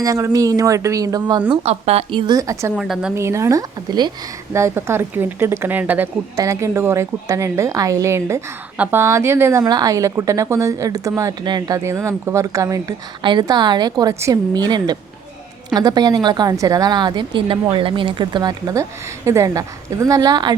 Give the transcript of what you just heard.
ഞങ്ങൾ മീനുമായിട്ട് വീണ്ടും വന്നു. അപ്പം ഇത് അച്ഛൻ കൊണ്ടുവന്ന മീനാണ്. അതിൽ ഇതാ ഇപ്പോൾ കറിക്ക് വേണ്ടിയിട്ട് എടുക്കണേണ്ട. അതെ, കുട്ടനൊക്കെ ഉണ്ട്, കുറേ കുട്ടനുണ്ട്, അയലയുണ്ട്. അപ്പോൾ ആദ്യം എന്തേ നമ്മൾ അയലക്കുട്ടനൊക്കെ ഒന്ന് എടുത്ത് മാറ്റണേണ്ട. അതിൽ നിന്ന് നമുക്ക് വറുക്കാൻ വേണ്ടിയിട്ട്. അതിന് താഴെ കുറച്ച് ചെമ്മീനുണ്ട്. അതപ്പോൾ ഞാൻ നിങ്ങളെ കാണിച്ചു തരാം. അതാണ് ആദ്യം ഇതിന്റെ മുകളിലെ മീനൊക്കെ എടുത്ത് മാറ്റുന്നത്. ഇത് വേണ്ട, ഇത് നല്ല.